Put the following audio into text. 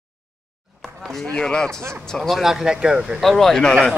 You're allowed to touch it. I'm not allowed to let go of it. Oh, right. You're not allowed.